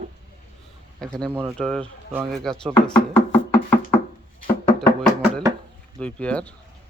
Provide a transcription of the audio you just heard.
এখানে মনিটরের রঙের কাজ চলতেছে। এটা বই মডেল, দুই পেয়ার।